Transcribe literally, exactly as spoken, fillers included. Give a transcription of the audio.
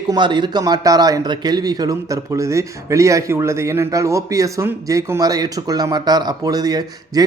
ஜெயக்குமார் இருக்க மாட்டாரா என்ற கேள்விகளும் தற்பொழுது வெளியாகி உள்ளது. ஏனென்றால் ஓபிஎஸும் ஜெயக்குமாரை ஏற்றுக்கொள்ள மாட்டார். அப்பொழுது ஜெய.